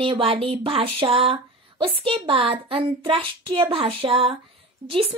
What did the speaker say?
वाली भाषा, उसके बाद अंतर्राष्ट्रीय भाषा जिसमें।